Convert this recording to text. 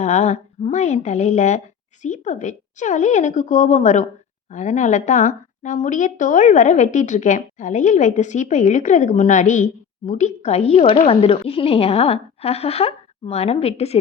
அம்மா என் தலையில் சீப்பை வச்சாலே எனக்கு கோபம் வரும். அதனால தான் நான் முடிய தோள் வர வெட்டிட்டு இருக்கேன். தலையில் வைத்த சீப்பை இழுக்கிறதுக்கு முன்னாடி முடி கையோட வந்துடும் இல்லையா? மனம் விட்டு.